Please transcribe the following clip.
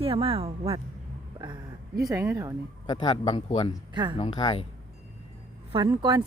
ที่ยมาวัด อยู่ไสเงแถวนี้ พระธาตุบังพวน ค่ะ หนองคาย ฝันก่อน